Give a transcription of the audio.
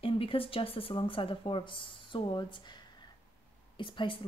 And because Justice alongside the Four of Swords is placed